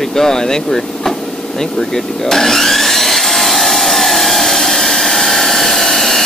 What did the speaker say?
To go. I think we're good to go.